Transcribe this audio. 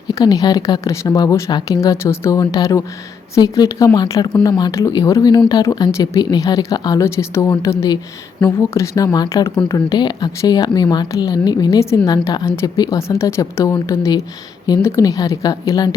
ఇక నిహారిక, కృష్ణబాబు షాకింగ్గా చూస్తూ ఉంటారు. సీక్రెట్గా మాట్లాడుకున్న మాటలు ఎవరు వినుంటారు అని చెప్పి నిహారిక ఆలోచిస్తూ ఉంటుంది. నువ్వు కృష్ణ మాట్లాడుకుంటుంటే అక్షయ మీ మాటలన్నీ వినేసిందంట అని చెప్పి వసంత చెప్తూ ఉంటుంది. ఎందుకు నిహారిక ఇలాంటి